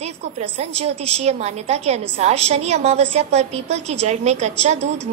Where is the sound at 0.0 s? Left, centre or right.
Right.